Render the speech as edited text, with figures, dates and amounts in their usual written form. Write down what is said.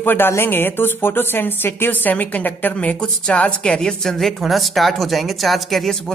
ऊपर डालेंगे तो उस फोटोसेंसिटिव सेमीकंडक्टर में कुछ charge carriers generate होना स्टार्ट हो जाएंगे। Charge carriers.